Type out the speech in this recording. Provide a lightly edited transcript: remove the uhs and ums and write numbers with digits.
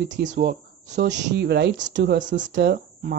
With his work. So she writes to her sister.